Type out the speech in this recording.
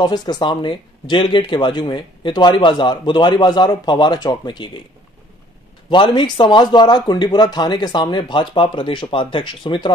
Office के सामने, jail gate के बाजू में, इतवारी बाजार, बुधवारी बाजार और फवारा चौक में की गई। वाल्मीकि समाज द्वारा कुंडीपुरा थाने के सामने भाजपा प्रदेश उपाध्यक्ष सुमित्रा